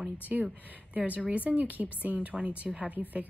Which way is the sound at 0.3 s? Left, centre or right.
Right.